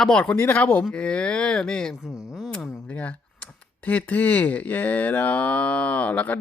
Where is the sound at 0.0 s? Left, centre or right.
Centre.